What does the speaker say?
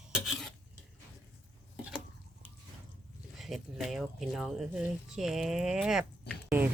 เสร็จแล้วพี่น้องเอ้ยแซ่บ.